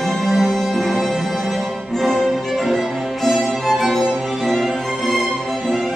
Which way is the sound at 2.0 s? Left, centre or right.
Centre.